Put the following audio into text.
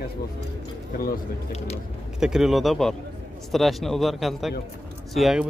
Крыло sida, ikkita крыло si. Ikkita крыло da bor. Страшный удар, kaltak. Yo'q. Suyagi.